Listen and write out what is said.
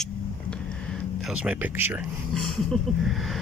That was my picture.